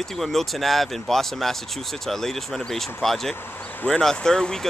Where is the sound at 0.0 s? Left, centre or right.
Centre.